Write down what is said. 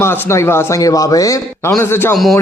စနိုက်ပါဆိုင်ကယ်ပါပဲ။နောက်26 model။